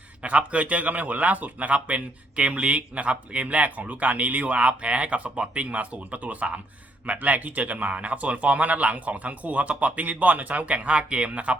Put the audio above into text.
นะครับเคยเจอกันในหนล่าสุดนะครับเป็นเกมลีกนะครับเกมแรกของฤดูกาลนี้ริโออาฟแพ้ให้กับสปอร์ติ้งมา0-3แมตช์แรกที่เจอกันมานะครับส่วนฟอร์ม5นัดหลังของทั้งคู่ครับสปอร์ติ้งลิสบอนชนะคู่แข่ง5เกมนะครับ